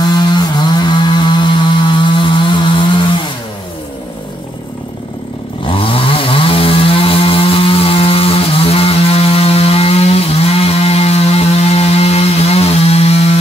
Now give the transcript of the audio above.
(no speech)